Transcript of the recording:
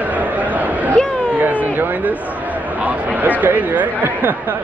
Yay! You guys enjoying this? Awesome. That's crazy, right?